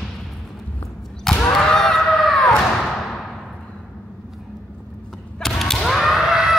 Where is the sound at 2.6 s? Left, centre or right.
Centre.